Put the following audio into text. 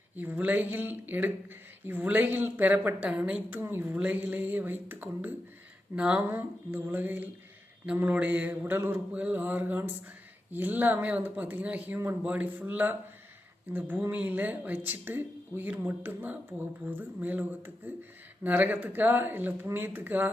இவ்வுலகில் பெறப்பட்ட அனைத்தும் இவ்வுலகிலேயே வைத்து கொண்டு நாமும் இந்த உலகில் நம்மளுடைய உடல் உறுப்புகள், ஆர்கான்ஸ் எல்லாமே வந்து பார்த்திங்கன்னா ஹியூமன் பாடி ஃபுல்லாக இந்த பூமியில் வச்சுட்டு உயிர் மட்டும்தான் போக போகுது மேலோகத்துக்கு. நரகத்துக்கா இல்லை புண்ணியத்துக்கா?